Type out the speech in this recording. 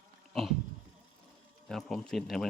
เดี๋ยวผมสิให้เบิ่ง